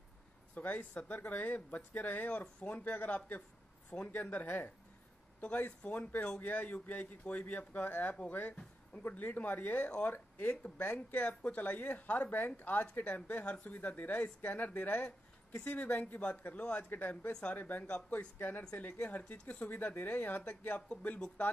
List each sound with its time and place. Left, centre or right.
0.6 s speech: left
10.1 s speech: left
10.5 s speech: left
17.3 s speech: centre
17.6 s speech: left